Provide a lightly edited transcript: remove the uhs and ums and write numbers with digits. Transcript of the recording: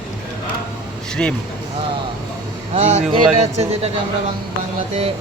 Shrimp. হ্যাঁ, এটা হচ্ছে যেটাকে আমরা বাংলাতে।